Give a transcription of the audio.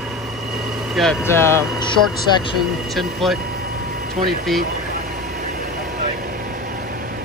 Got short section, 10 foot, 20 feet.